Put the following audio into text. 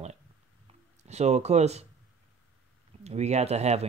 So of course, we got to have